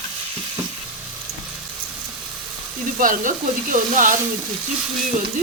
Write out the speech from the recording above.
இது பாருங்க, கொதிக்க வந்து ஆரம்பிச்சிருச்சு. புளி வந்து.